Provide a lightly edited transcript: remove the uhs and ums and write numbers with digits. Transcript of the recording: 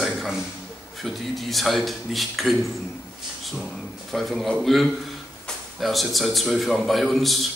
Sein kann für die, die es halt nicht könnten. So, im Fall von Raoul, er ist jetzt seit 12 Jahren bei uns.